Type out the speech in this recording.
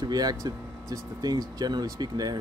To react to just the things, generally speaking, that.